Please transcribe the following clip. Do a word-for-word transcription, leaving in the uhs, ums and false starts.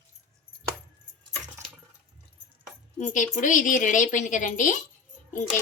ఇంకా ఇప్పుడు ఇది రెడీ అయిపోయింది కదండి. ఇంకా.